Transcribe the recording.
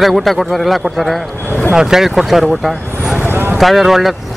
ಊಟ ಕೊಡ್ತಾರೆ, ಎಲ್ಲ ಕೊಡ್ತಾರೆ, ನಾವು ಕೇಳಿ ಕೊಡ್ತಾರೆ ಊಟ. ತಾಯಿಯವರು ಒಳ್ಳೆ.